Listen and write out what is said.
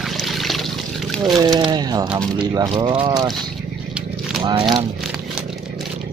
Alhamdulillah bos, lumayan.